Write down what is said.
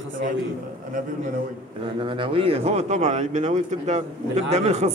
الانابيب المنوية. المنوية هو طبعا المنوية بتبدا من.